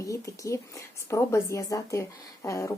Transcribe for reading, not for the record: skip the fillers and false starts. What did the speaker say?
Такі спроби зв'язати.